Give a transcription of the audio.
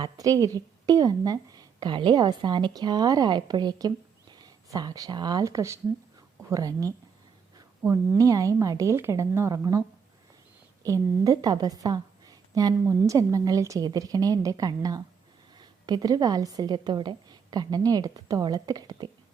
രാത്രി ഇരുട്ടി വന്ന് കളി അവസാനിക്കാറായപ്പോഴേക്കും സാക്ഷാൽ കൃഷ്ണൻ ഉറങ്ങി. ഉണ്ണിയായി മടിയിൽ കിടന്നുറങ്ങണു. എന്ത് തപസ്സാ ഞാൻ മുൻജന്മങ്ങളിൽ ചെയ്തിരിക്കണേ എന്റെ കണ്ണാ. പിതൃവാത്സല്യത്തോടെ കണ്ണനെ എടുത്ത് തോളത്ത് കിടത്തി.